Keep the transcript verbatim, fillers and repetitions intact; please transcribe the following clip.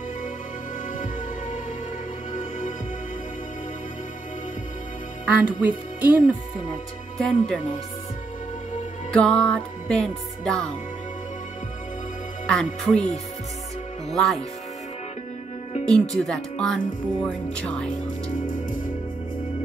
And with infinite tenderness, God bends down and breathes life into that unborn child.